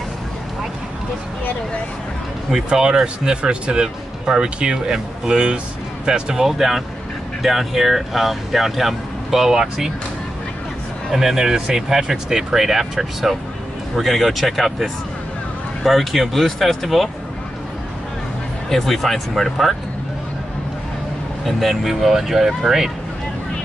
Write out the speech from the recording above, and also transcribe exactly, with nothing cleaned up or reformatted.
I can't get the other restaurant. We followed our sniffers to the barbecue and blues festival down down here, um, downtown Biloxi. And then there's a Saint Patrick's Day parade after. So we're gonna go check out this barbecue and blues festival if we find somewhere to park. And then we will enjoy a parade.